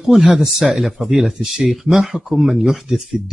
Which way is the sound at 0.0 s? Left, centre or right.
Centre.